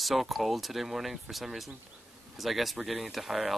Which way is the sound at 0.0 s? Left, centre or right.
Centre.